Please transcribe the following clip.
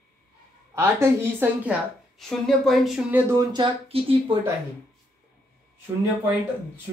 8 ही संख्या 0.02च्या किती पट आहे? 0.